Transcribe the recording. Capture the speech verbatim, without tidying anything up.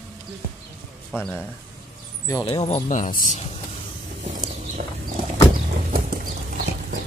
Mana bu yoqlar yomon emas.